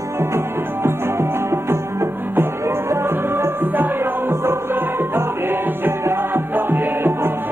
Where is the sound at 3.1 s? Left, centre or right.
Right.